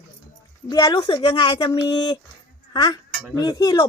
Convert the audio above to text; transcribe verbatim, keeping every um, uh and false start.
เบียร์รู้สึกยังไงจะมี ฮะ มีที่หลบ